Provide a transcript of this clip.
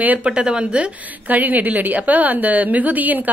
மேற்பட்டதை வந்து கழிநெடிலடி. அப்ப அந்த மிகுதியின்